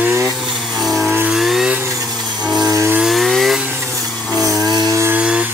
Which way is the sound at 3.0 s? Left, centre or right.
Centre.